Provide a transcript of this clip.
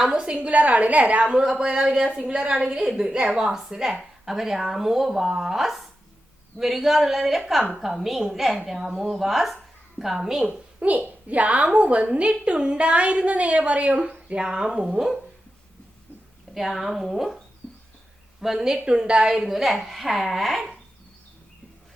Ramu singular ആണ് അല്ലേ? രാമു അപ്പൊ ഏതാ വരിക? സിംഗുലർ ആണെങ്കിൽ ഇത് അല്ലേ? വാസ് അല്ലേ? അപ്പൊ രാമു വാസ്, വരിക എന്നുള്ളതിന് കം, കമ്മിങ് അല്ലേ? Ramu was coming. ഇനി രാമു വന്നിട്ടുണ്ടായിരുന്നു എന്ന് എങ്ങനെ പറയും? രാമു വന്നിട്ടുണ്ടായിരുന്നു അല്ലെ? ഹാഡ്.